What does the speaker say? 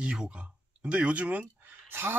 2호가. 근데 요즘은